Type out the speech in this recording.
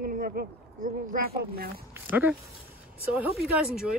I'm gonna wrap up. We're gonna wrap up now. Okay. So I hope you guys enjoyed.